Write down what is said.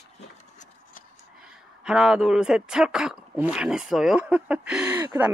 하나 둘 셋 찰칵. 어머, 안 했어요. 그 다음에.